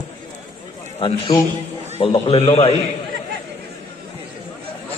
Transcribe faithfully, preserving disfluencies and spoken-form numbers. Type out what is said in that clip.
আনসু, বল দখলের লড়াই।